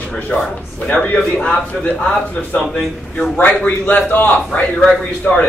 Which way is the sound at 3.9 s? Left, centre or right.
Left.